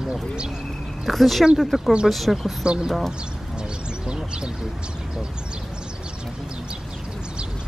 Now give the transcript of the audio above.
Так зачем ты такой большой кусок дал? А, я не понял, что он будет.